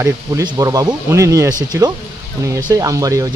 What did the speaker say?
বাড়ির পুলিশ বড়বাবু উনি নিয়ে এসেছিল। উনি এসে আমবাড়ি ওই।